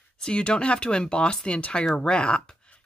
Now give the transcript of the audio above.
So you don't have to emboss the entire wrap.